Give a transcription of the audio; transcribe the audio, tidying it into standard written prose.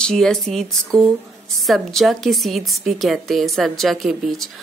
Chia seeds को सब्जा के seeds भी कहते हैं, सब्जा के बीज।